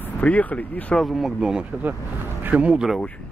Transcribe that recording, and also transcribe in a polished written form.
Приехали и сразу в Макдональдс. Это вообще мудро очень.